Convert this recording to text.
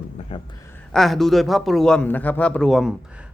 นะครับอ่ะดูโดยภาพรวมนะครับ ภาพรวม